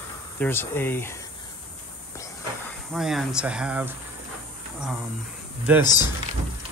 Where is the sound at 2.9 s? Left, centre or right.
Centre.